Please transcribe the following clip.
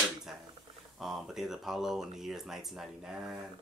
Every time. But they had the Apollo in the years 1999.